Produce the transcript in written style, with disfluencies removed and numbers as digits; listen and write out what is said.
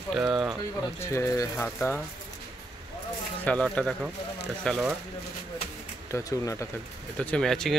এটা হচ্ছে হাতা, সালোয়ারটা দেখো, এটা সালোয়ার, এটা হচ্ছে উন্নাটা থাকবে। এটা হচ্ছে ম্যাচিংয়ের।